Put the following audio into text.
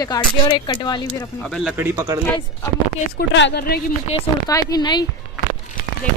काट दिया और एक कटवा ली फिर अपनी। अबे लकड़ी पकड़ ले। अब मुकेश को ट्राई कर रहे हैं कि मुकेश उड़ता है कि नहीं।